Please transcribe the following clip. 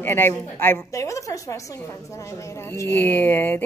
And I They were the first wrestling friends that I made, actually. Yeah.